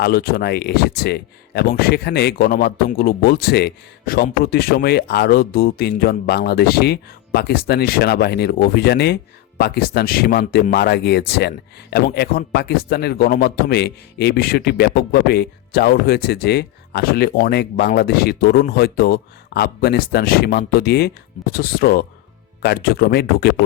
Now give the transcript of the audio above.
আলোচনায় এসেছে এবং সেখানে গণমাধ্যমগুলো বলছে, সম্প্রতি সময়ে আরও 2-3 জন বাংলাদেশি পাকিস্তানি সেনাবাহিনীর অভিযানে পাকিস্তান সীমান্তে মারা গিয়েছেন। এবং এখন পাকিস্তানের গণমাধ্যমে এই বিষয়টি ব্যাপকভাবে চাউর হয়েছে যে আসলে অনেক বাংলাদেশি তরুণ হয়তো আফগানিস্তান সীমান্ত দিয়ে সশস্ত্র কার্যক্রমে ঢুকে।